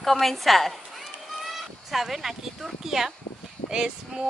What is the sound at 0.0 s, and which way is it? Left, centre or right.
Speech, centre.